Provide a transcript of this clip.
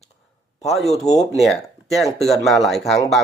เพราะ YouTube เนี่ยแจ้งเตือนมาหลายครั้งบาง